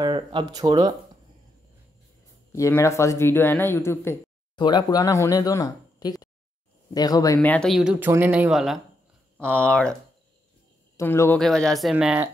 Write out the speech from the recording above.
और अब छोड़ो, ये मेरा फर्स्ट वीडियो है ना यूट्यूब पे, थोड़ा पुराना होने दो ना, ठीक। देखो भाई मैं तो यूट्यूब छोड़ने नहीं वाला, और तुम लोगों के वजह से मैं।